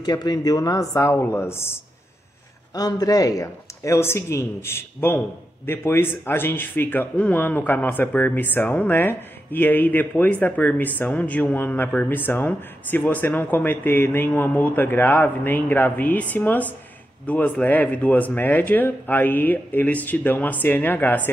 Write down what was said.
Que aprendeu nas aulas. Andréia, é o seguinte, bom, depois a gente fica um ano com a nossa permissão, né? E aí depois da permissão, de um ano na permissão, se você não cometer nenhuma multa grave, nem gravíssimas, duas leves, duas médias, aí eles te dão a CNH.